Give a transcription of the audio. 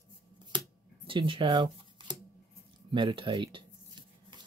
Chinchou, Meditite,